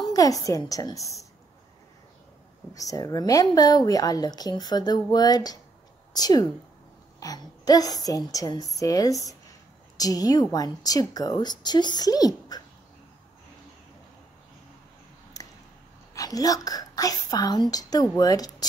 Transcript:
Longer sentence. So remember, we are looking for the word to. And this sentence says, do you want to go to sleep? And look, I found the word.